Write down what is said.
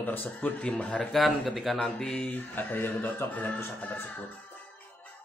Tersebut dimaharkan ketika nanti ada yang cocok dengan pusaka tersebut.